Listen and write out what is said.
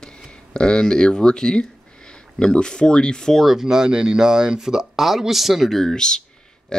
And a rookie, number 44 of 999 for the Ottawa Senators,